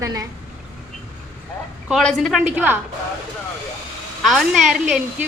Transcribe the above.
തന്നെ കോളേജിന്റെ ഫ്രണ്ടിക്ക് വാ. അവൻ നേരില്ല എനിക്ക്.